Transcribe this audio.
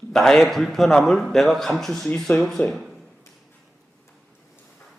나의 불편함을 내가 감출 수 있어요, 없어요?